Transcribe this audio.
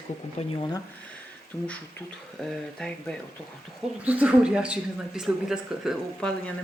Компаньйона, тому що тут так якби ото, то холодно, то гаряче, не знаю, після обіду опалення.